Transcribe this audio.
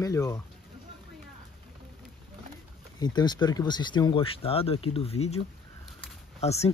Melhor. Então espero que vocês tenham gostado aqui do vídeo. Assim